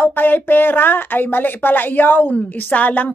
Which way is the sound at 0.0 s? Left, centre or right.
Left.